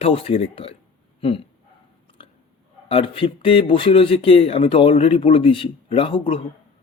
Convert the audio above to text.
House থেকে দেখতে হয়। আর ফিফথে বসে রয়েছে কে, আমি তো অলরেডি বলে দিয়েছি, রাহু গ্রহ।